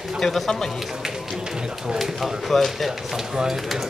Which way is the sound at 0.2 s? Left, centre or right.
Centre.